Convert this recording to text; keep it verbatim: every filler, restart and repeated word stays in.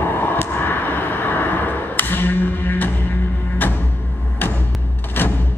(no speech)